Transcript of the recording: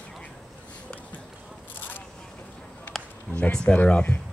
Next batter up,